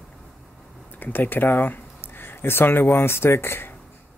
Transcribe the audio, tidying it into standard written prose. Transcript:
You can take it out. It's only one stick.